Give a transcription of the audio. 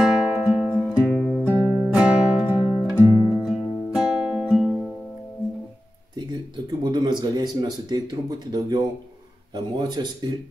Taigi, tokiu būdu mes galėsime suteikti truputį daugiau emocijos ir